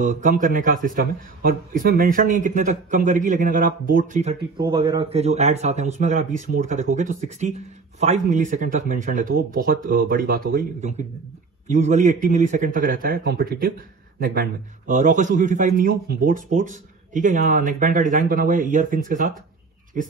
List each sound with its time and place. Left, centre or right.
0.0 s a man's voice: right
4.6 s a man's voice: centre